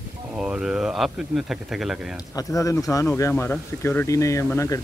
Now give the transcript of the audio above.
और आप क्यों इतने थके थके लग रहे हैं? आते साथ नुकसान हो गया हमारा, सिक्योरिटी ने ये मना कर।